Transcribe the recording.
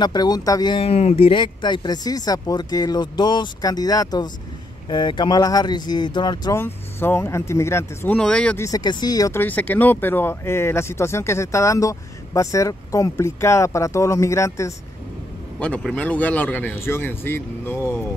Una pregunta bien directa y precisa, porque los dos candidatos, Kamala Harris y Donald Trump, son antimigrantes. Uno de ellos dice que sí, otro dice que no, pero la situación que se está dando va a ser complicada para todos los migrantes. Bueno, en primer lugar, la organización en sí no